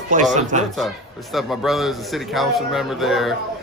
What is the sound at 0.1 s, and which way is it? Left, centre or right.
Speech, right.